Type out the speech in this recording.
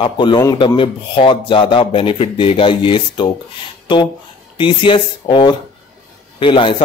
आपको long term में बहुत ज्यादा बेनिफिट देगा ये स्टॉक। तो TCS और रिलायंस।